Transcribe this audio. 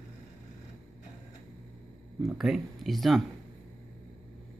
Okay, it's done.